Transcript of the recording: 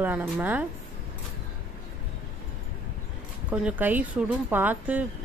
நம்ம கொஞ்சம் கை சுடும் பார்த்து.